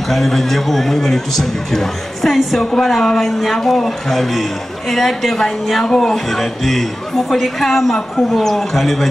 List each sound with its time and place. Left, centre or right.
0.1 s speech: centre